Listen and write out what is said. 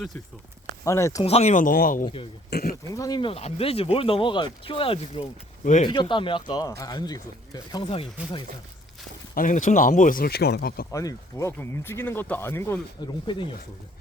수 있어. 아니, 동상이면 넘어가고. 오케이, 오케이. 동상이면 안 되지. 뭘 넘어가. 튀어야지 그럼. 왜? 움직였다며 아까. 아, 안 움직였어. 그냥 형상이 참. 아니, 근데 존나 안 보였어, 솔직히 말하면 아까. 아니 뭐야, 그럼 움직이는 것도 아닌 건. 롱패딩이었어. 그게.